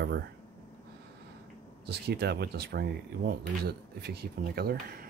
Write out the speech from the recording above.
Just keep that with the spring. You won't lose it if you keep them together.